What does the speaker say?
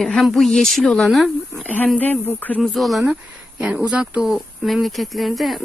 Hem bu yeşil olanı hem de bu kırmızı olanı yani Uzak Doğu memleketlerinde.